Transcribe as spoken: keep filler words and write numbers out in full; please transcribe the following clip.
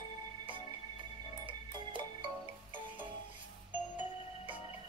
(no speech)